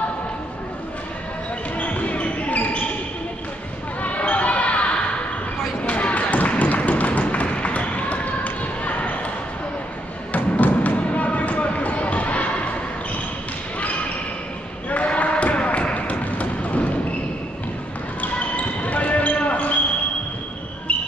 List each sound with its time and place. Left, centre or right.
1.8 s basketball bounce: left
4.0 s basketball bounce: left
5.9 s a sound: left
8.8 s basketball bounce: left
10.3 s music: left
14.9 s basketball bounce: left
18.8 s basketball bounce: left
20.9 s music: left